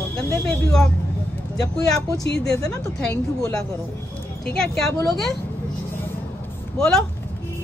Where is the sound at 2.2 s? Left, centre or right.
Left.